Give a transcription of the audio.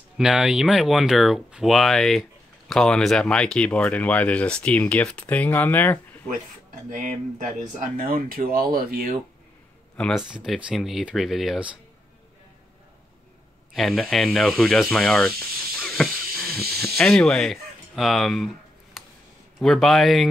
Now, you might wonder why Colin is at my keyboard and why there's a Steam gift thing on there. With a name that is unknown to all of you. Unless they've seen the E3 videos. And know who does my art. Anyway, we're buying